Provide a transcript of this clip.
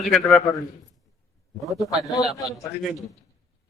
రోజుకి ఎంత వ్యాపారం? రోజు 10,000 వ్యాపారం. 10,000.